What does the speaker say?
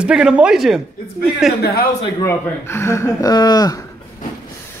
It's bigger than my gym. It's bigger than the house I grew up in.